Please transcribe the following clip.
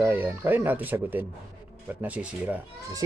Yan, kaya natin sagutin. Ba't nasisira?